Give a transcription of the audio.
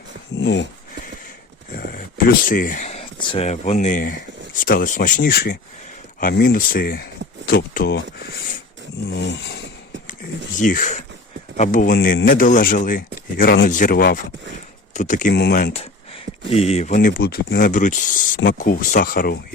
Ну, плюси — це вони стали смачніші, а мінуси, тобто, ну, їх або вони не долежали і рано зірвав, тут такий момент, і вони не наберуть смаку, сахару.